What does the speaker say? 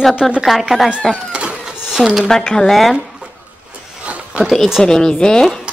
Oturduk arkadaşlar. Şimdi bakalım kutu içeriğimizi.